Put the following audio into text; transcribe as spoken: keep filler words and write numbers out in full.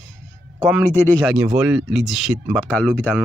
Kòm li te deja gen vòl, li di shit, m pap ka al lopital.